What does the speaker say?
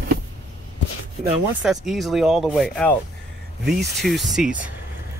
Now, once that's easily all the way out, these two seats